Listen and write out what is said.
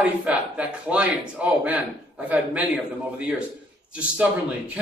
Fat, that client, oh man, I've had many of them over the years, just stubbornly.